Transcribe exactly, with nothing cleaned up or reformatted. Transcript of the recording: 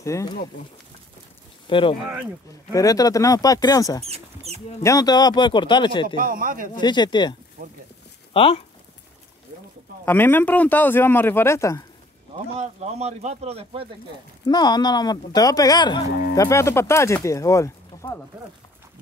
Sí. Pero, pero esta la tenemos para crianza. Ya no te vas a poder cortar, Chete. Sí, Chete. ¿Ah? A mí me han preguntado si vamos a rifar esta. La vamos a, la vamos a rifar, pero después de que... No, no, no, te va a pegar. Te va a pegar tu patada, Chete. Topala, espérate.